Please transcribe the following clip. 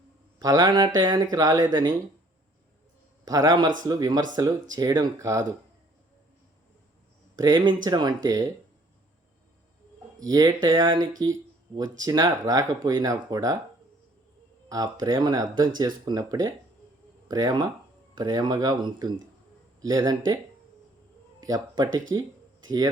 ఫలానా టయానికి రాలేదని పరామర్శలు, విమర్శలు చేయడం కాదు. ప్రేమించడం అంటే ఏ టయానికి వచ్చినా రాకపోయినా కూడా ఆ ప్రేమను అర్థం చేసుకున్నప్పుడే ప్రేమ ప్రేమగా ఉంటుంది. లేదంటే ఎప్పటికీ తీర.